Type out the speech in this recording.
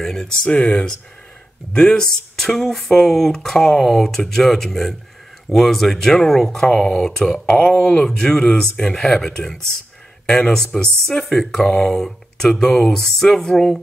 And it says, this twofold call to judgment was a general call to all of Judah's inhabitants and a specific call to those several.